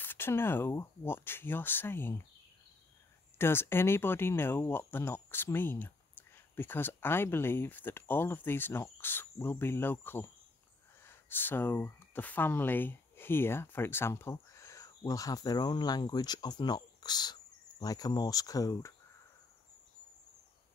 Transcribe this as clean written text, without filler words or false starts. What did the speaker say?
To know what you're saying. Does anybody know what the knocks mean? Because I believe that all of these knocks will be local. So the family here, for example, will have their own language of knocks, like a Morse code.